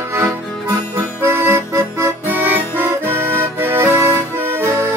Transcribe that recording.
(no speech)